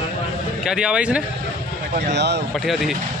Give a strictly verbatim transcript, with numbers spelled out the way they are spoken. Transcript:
क्या दिया भाई इसने? पटिया पटिया दी।